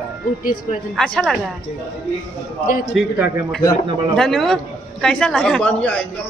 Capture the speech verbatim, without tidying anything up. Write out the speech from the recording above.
वो टेस्ट कर। अच्छा लगा। ठीक ठाक है, मतलब इतना बड़ा। धनु, कैसा लगा? बढ़िया एकदम।